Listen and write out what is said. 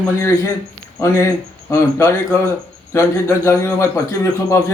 બની રહેશે અને તારીખ 3થી 10 જાન્યુઆરીમાં પશ્ચિમ વિક્ષોભ આવશે.